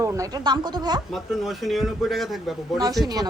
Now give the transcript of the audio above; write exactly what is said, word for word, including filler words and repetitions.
ওড়না। এটার দাম কত ভাইয়া? মাত্র নয়শো নিরানব্বই টাকা থাকবে আপু। বডি নয়শো।